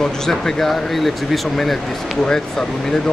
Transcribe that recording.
Giuseppe Garri, l'Exhibition Manager di Sicurezza 2012.